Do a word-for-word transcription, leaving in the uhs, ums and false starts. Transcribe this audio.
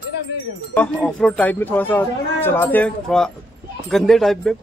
Of road type में थोड़ा सा चलाते हैं, थोड़ा गंदे टाइप में।